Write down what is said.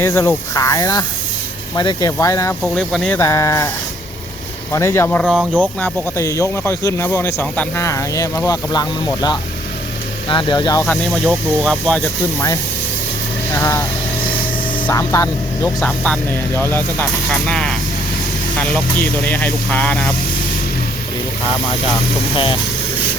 นี่สรุปขายนะ ไม่ได้เก็บไว้นะครับพวกลิฟต์วันนี้แต่ วันนี้จะมาลองยกนะ ปกติยกไม่ค่อยขึ้นนะพวกใน2ตัน5อย่างเงี้ยเพราะว่ากำลังมันหมดแล้ว นะเดี๋ยวจะเอาคันนี้มายกดูครับว่าจะขึ้นไหม นะฮะ3ตันยก3ตันเนี่ยเดี๋ยวเราจะตัดคันหน้า คันล็อกกี้ตัวนี้ให้ลูกค้านะครับ พอดีลูกค้ามาจากชุมแพ